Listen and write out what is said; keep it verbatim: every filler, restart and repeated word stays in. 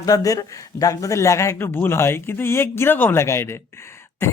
ডাক্তারদের ডাক্তারদের লেখা একটু ভুল হয়, কিন্তু ইয়ে কীরকম লেখা এটা?